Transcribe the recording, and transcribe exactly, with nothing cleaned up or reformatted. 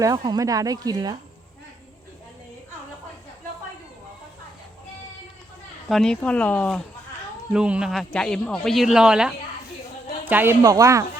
แล้วของแม่ดาได้กินแล้ว ตอนนี้ก็รอ ลุงนะคะจ่าเอ็มออกไปยืนรอแล้ว จ่าเอ็มบอกว่า